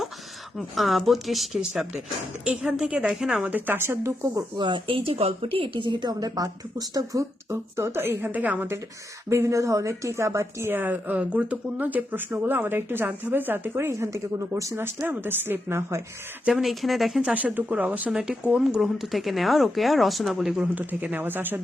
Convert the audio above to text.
1832 খ্রিস্টাব্দে। এখান থেকে দেখেন আমাদের চাষার দুঃখ এই যে গল্পটি, এটি যেহেতু আমাদের পাঠ্যপুস্তক ভুক্ত, তো এখান থেকে আমাদের বিভিন্ন ধরনের টিকা বা গুরুত্বপূর্ণ যে প্রশ্নগুলো আমাদের একটু জানতে হবে, যাতে করে এখান থেকে কোনো কোশ্চেন আসলে আমাদের স্লিপ না হয়। যেমন এখানে দেখেন চাষার দুঃখ রচনাটি কোন গ্রন্থ থেকে নেওয়া? রোকেয়া রচনাবলী গ্রন্থ থেকে নেওয়া। চাষার।